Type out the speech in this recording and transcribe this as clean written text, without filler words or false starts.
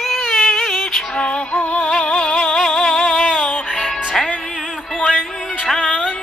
愁，晨昏长。